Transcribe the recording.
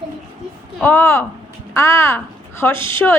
অ, আ, হ্রস্ব।